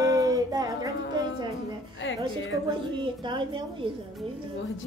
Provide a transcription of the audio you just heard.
Né, a grande 3 anos, né? É, Então você ficou gordinha e tal, e vem a Luísa. Luísa. Gordinha.